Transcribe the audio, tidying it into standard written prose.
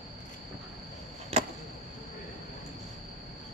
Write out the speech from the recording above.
(no speech)